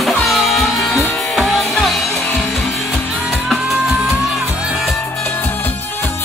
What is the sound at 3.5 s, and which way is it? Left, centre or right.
Music, centre.